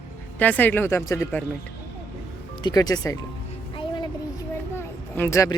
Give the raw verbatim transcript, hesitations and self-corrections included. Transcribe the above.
त्या साईडला होतं आमचं डिपार्टमेंट, तिकडच्या साईडला. आई, मला ब्रिजवर जायचं. जा.